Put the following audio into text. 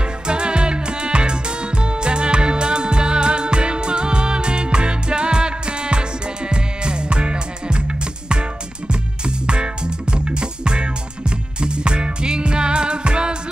Furnace, turn the bloody moon into darkness. Yeah. King Alpha's.